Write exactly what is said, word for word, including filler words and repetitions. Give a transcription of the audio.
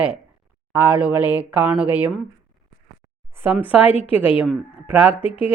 ആളുകളെ കാണുകയും സംസാരിക്കുകയും പ്രാർത്ഥിക്കുകയും.